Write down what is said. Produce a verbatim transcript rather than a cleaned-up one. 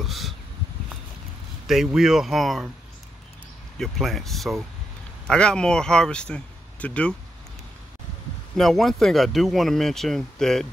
They will harm your plants. So I got more harvesting to do. Now, one thing I do want to mention that